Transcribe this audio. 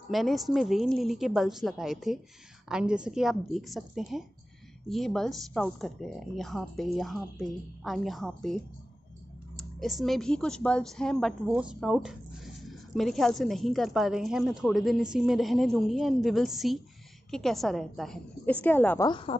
मैंने इसमें rain lily के बल्ब्स लगाए थे एंड जैसे कि आप देख सकते हैं ये बल्ब स्प्राउट कर गए हैं यहाँ पे, यहाँ पे एंड यहाँ पे। इसमें भी कुछ बल्ब्स हैं बट वो स्प्राउट मेरे ख्याल से नहीं कर पा रहे हैं। मैं थोड़े दिन इसी में रहने दूँगी and we will see कि कैसा रहता है। इसके अलावा आप